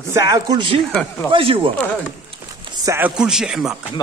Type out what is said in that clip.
ساعة كلشي واجي هو ساعة كلشي حماق.